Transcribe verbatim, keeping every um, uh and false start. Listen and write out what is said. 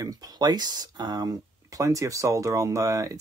In place, um, plenty of solder on there. It's